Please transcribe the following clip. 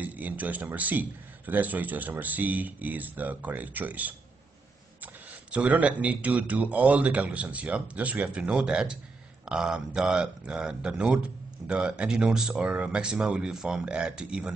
In choice number C. So that's why choice number C is the correct choice. So we don't need to do all the calculations here. Just we have to know that the antinodes or maxima will be formed at even